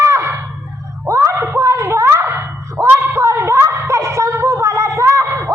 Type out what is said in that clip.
ओठ कोरड, ओठ कोरड त्या शंभू बालाचं.